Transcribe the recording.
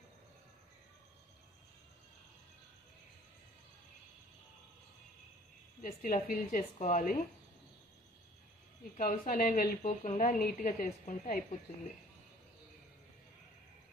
Just ఇలా fill చేసుకోవాలి. ఈ కర్వ్స్ అనేవి వెళ్ళిపోకుండా నీట్గా చేసుకుంటే అయిపోతుంది.